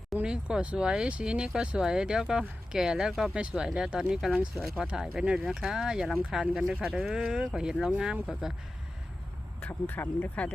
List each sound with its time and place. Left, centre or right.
0.3 s speech: centre
9.6 s speech: left